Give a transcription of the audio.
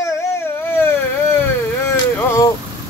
Hey, hey, hey, uh-oh.